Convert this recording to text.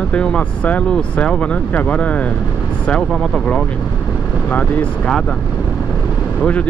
Tem o Marcelo Selva, né? Que agora é Selva Motovlog, lá de Escada. Hoje o